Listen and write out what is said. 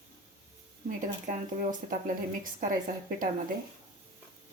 मीठ घातल्यानंतर व्यवस्थित आपल्याला हे मिक्स करायचं आहे पिठामध्ये.